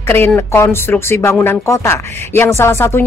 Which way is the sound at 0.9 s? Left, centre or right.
Left.